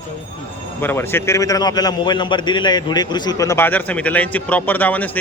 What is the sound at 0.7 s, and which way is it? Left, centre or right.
A man's voice, centre.